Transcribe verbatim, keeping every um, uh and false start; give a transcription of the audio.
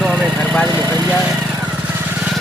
તો અમે ઘર બહાર નીકળી ગયા.